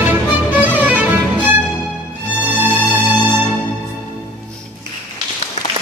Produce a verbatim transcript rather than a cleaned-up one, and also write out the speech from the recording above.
(no speech)